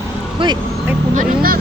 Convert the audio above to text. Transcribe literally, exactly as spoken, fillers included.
Uy, ay puno yun.